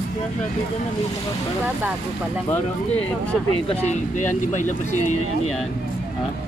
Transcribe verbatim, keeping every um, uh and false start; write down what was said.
Kaya sabi ko na may mga Diba, bago pa lang. Para hindi, ibig sabihin kasi kaya hindi mailabas si ano yan, ha?